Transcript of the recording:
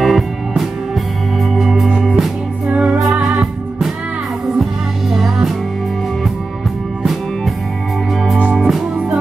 She cleans her eyes, black as night now. She pulls the